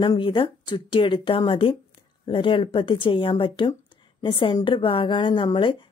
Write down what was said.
വീതം ചുറ്റിയെടുത്താൽ മതി. വളരെ എളുപ്പത്തിൽ ചെയ്യാൻ പറ്റും. പിന്നെ സെൻറ്റർ ഭാഗമാണ് നമ്മൾ